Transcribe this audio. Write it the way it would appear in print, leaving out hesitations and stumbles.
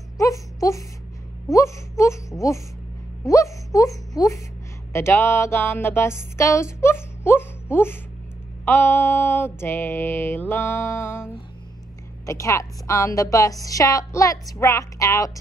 Woof, woof, woof, woof, woof, woof, woof, woof. The dog on the bus goes woof, woof, woof all day long. The cats on the bus shout, let's rock out.